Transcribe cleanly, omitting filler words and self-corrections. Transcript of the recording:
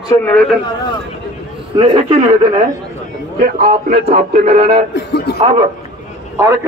से निवेदन, एक ही निवेदन है कि आपने जाब्ते में रहना है। अब और।